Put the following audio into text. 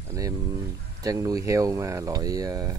Anh em chăn nuôi heo mà loại.